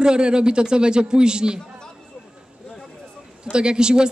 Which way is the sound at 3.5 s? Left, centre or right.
Right.